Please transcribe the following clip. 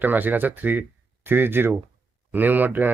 একটা মেশিন আছে 330 নিউ।